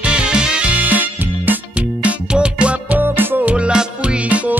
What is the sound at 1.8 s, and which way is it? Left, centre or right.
Music, right.